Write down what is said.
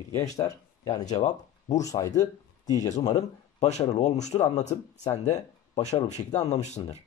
Gençler. Yani cevap Bursa'ydı diyeceğiz. Umarım başarılı olmuştur anlatım. Sen de başarılı bir şekilde anlamışsındır.